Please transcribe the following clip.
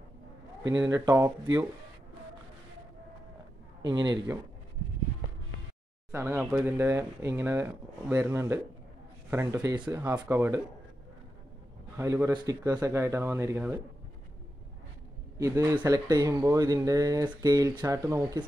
പിന്നെ ഇതിന്റെ top view ഇങ്ങനെ ഇരിക്കും ആണ്. അപ്പോൾ ഇതിന്റെ ഇങ്ങനെ വരുന്നുണ്ട് front face half covered. അതിൽ കുറേ സ്റ്റിക്കേഴ്സൊക്കെ ആയിട്ടാണ് വന്നിരിക്കുന്നത്. ഇത് സെലക്ട് ചെയ്യുമ്പോൾ ഇതിന്റെ സ്കെയിൽ ചാർട്ട് നോക്കി.